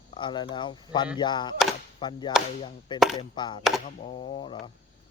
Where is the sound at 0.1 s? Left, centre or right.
Centre.